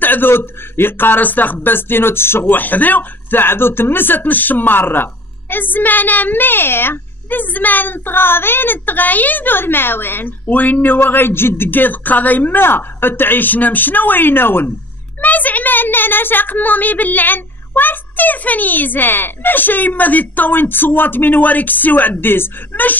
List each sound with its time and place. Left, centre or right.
0.0 s speech: left
2.4 s speech: left
15.2 s a woman's voice: left